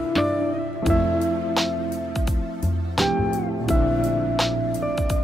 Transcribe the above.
(no speech)